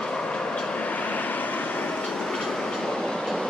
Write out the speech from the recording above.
(no speech)